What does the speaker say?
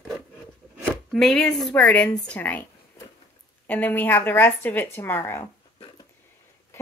Maybe this is where it ends tonight. And then we have the rest of it tomorrow.